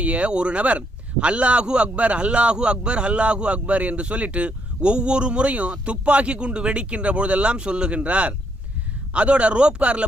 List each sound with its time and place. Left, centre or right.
0.0 s speech: right